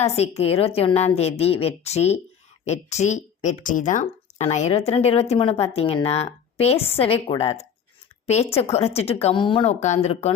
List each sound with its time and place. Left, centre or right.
0.0 s speech: left